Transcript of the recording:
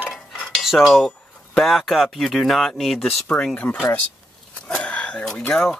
So back up, you do not need the spring compressor. There we go.